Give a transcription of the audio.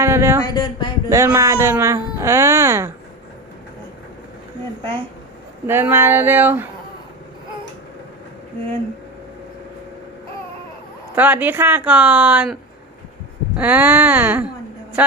เร็ว ไปเดินไป ๆเดินมาเดินมา เออ เดินไป เดินมาเร็ว เดิน ๆสวัสดีค่ะก่อน อ่า ส